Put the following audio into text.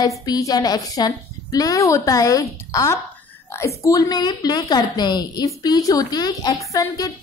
Speech and action. Play होता है, आप स्कूल में भी प्ले करते हैं। स्पीच होती है एक एक्शन के।